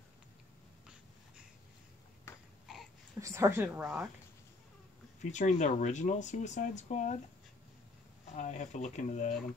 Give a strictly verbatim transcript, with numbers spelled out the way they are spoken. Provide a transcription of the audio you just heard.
Sergeant Rock. Featuring the original Suicide Squad? I have to look into that.